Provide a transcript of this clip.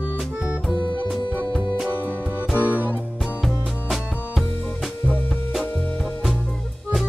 (no speech)